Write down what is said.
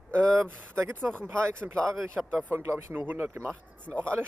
Da gibt's noch ein paar Exemplare. Ich habe davon, glaube ich, nur 100 gemacht. Sind auch alle